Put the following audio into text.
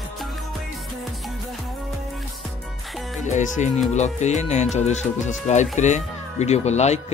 ऐसे ही new blog के लिए नयन चौधरी शो को सब्सक्राइब करें, वीडियो को लाइक।